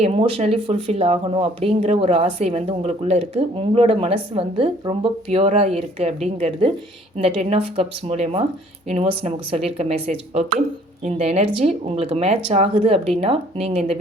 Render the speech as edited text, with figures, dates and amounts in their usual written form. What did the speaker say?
Emotionally fulfil ஆகணும் அப்படிங்கிற ஒரு ஆசை வந்து உங்களுக்குள்ளே இருக்குது. உங்களோட மனசு வந்து ரொம்ப பியூராக இருக்குது அப்படிங்கிறது இந்த 10 ஆஃப் கப்ஸ் மூலயமா யூனிவர்ஸ் நமக்கு சொல்லியிருக்க மெசேஜ். ஓகே, இந்த எனர்ஜி உங்களுக்கு மேட்ச் ஆகுது அப்படின்னா நீங்கள் இந்த